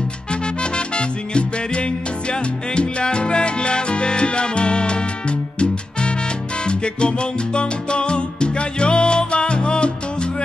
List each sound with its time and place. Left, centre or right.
0.3 s music: left
6.6 s salsa music: left